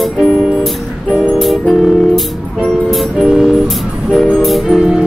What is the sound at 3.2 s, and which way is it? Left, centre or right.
Music, centre.